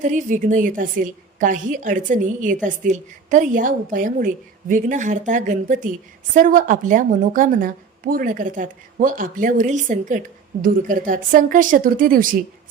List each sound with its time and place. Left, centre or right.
0.0 s a woman's voice: right